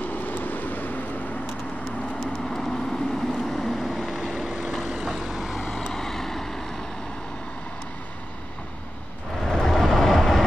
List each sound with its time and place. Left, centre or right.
0.0 s vehicle: left
2.1 s vehicle: centre
5.3 s vehicle: centre
9.4 s vehicle: centre